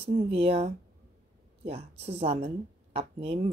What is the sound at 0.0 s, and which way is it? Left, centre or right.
A woman's voice, right.